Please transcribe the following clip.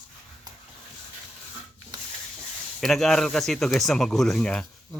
Pinag-aaral kasi ito guys sa magulang niya.